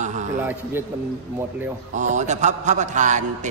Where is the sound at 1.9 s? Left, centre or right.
Right.